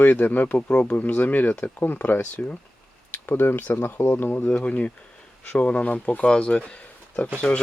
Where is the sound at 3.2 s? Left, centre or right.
Left.